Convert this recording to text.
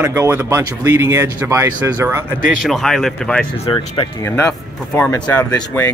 To go with a bunch of leading edge devices or additional high lift devices. They're expecting enough performance out of this wing.